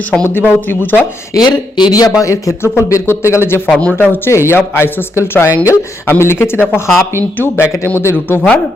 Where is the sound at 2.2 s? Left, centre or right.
Left.